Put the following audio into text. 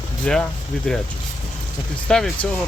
для відряджень. На підставі цього.